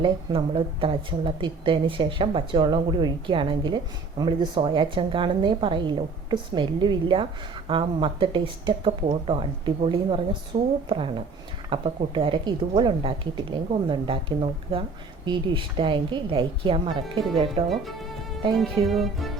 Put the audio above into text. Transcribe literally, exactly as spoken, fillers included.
നമ്മൾ തിളച്ച വെള്ളത്തിൽ ഇട്ടതിന് ശേഷം പച്ചവെള്ളം കൂടി ഒഴിക്കുകയാണെങ്കിൽ നമ്മളിത് സോയാ ചങ്കാണെന്നേ പറയില്ല, ഒട്ടും സ്മെല്ലും ഇല്ല, ആ മത്ത ടേസ്റ്റൊക്കെ പോട്ടോ. അടിപൊളി എന്ന് പറഞ്ഞാൽ സൂപ്പറാണ്. അപ്പോൾ കൂട്ടുകാരൊക്കെ ഇതുപോലെ ഉണ്ടാക്കിയിട്ടില്ലെങ്കിൽ ഒന്ന് ഉണ്ടാക്കി നോക്കുക. വീഡിയോ ഇഷ്ടമായെങ്കിൽ ലൈക്ക് ചെയ്യാൻ മറക്കരുത് കേട്ടോ. Thank you.